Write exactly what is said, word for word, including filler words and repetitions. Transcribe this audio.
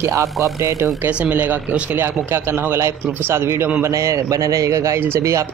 कि आपको अपडेट कैसे मिलेगा, उसके लिए आपको क्या करना होगा, लाइव प्रूफ के साथ वीडियो में बने बने रहिएगा गाइस। सभी आप।